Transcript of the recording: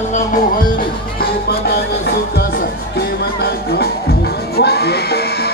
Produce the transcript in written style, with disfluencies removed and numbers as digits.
Las mujeres que mandan en su casa, que mandan.